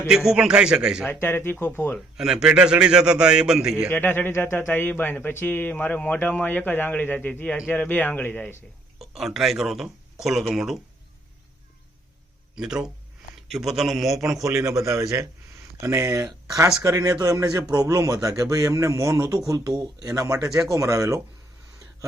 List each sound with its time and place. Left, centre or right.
0.1 s a man's voice: centre
1.0 s speech: left
2.1 s a man's voice: centre
3.8 s a man's voice: left
9.0 s speech: centre
12.5 s a man's voice: centre
14.4 s speech: right